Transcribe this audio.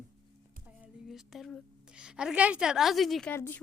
Ayağını gösterme. Arkadaşlar az önce kardeşim.